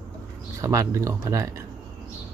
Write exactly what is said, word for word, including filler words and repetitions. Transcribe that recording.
สามารถดึงออกมาได้